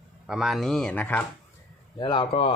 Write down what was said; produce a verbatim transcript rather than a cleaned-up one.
ประมาณนี้นะครับ แล้วเราก็